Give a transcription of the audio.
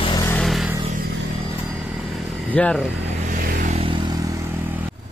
Biar.